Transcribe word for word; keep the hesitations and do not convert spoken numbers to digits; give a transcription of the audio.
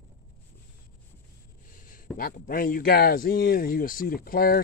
I can bring you guys in and you will see the clarity.